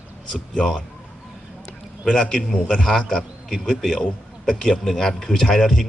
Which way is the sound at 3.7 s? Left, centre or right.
Centre.